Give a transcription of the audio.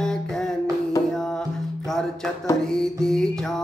کہنی آں۔ کر چھتری دی چھاں۔